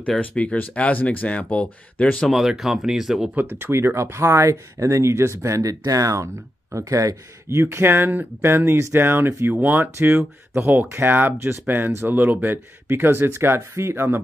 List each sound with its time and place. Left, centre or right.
0.2 s speech: left
2.3 s speech: centre
3.3 s speech: right
7.4 s speech: right
9.9 s speech: right